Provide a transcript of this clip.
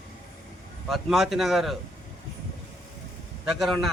పద్మావతి నగర్ దగ్గర ఉన్న.